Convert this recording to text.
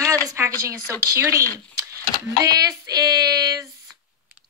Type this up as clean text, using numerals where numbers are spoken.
Wow, this packaging is so cutie. This is